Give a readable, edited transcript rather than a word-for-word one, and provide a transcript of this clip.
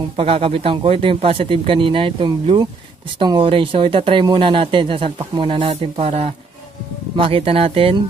Pagkakabitan ko. Ito yung positive kanina, itong blue, tapos itong orange. So itatry muna natin, sasalpak muna natin para makita natin.